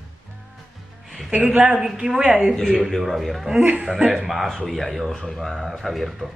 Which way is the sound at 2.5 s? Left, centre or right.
Centre.